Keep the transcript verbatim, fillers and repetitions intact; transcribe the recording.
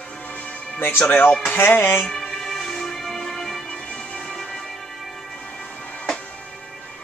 Make sure they all pay.